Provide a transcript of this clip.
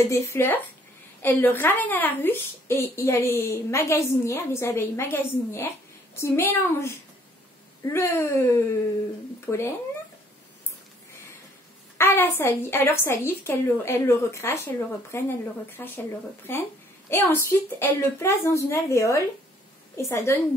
Des fleurs, elles le ramènent à la ruche et il y a les magasinières, les abeilles magasinières, qui mélangent le pollen à la salive, à leur salive, qu'elles le recrachent, elles le reprennent, elles le recrachent, elles le reprennent. Et ensuite, elles le placent dans une alvéole et ça donne